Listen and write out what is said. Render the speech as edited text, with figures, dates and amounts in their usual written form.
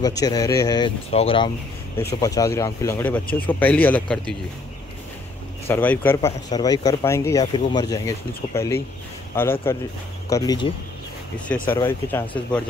बच्चे रह रहे हैं 100 ग्राम 150 ग्राम के लंगड़े बच्चे, उसको पहले ही अलग कर दीजिए। सर्वाइव कर पाएंगे या फिर वो मर जाएंगे, इसलिए उसको पहले ही अलग कर लीजिए, इससे सर्वाइव के चांसेस बढ़।